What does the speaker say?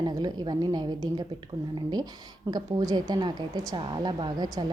నగలు ఇవన్నీ నైవేద్యంగా పెట్టుకున్నానండి. ఇంకా పూజ అయితే నాకైతే చాలా బాగా చాలా.